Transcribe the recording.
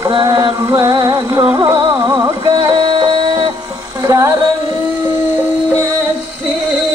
Sarvaloka Sharanya.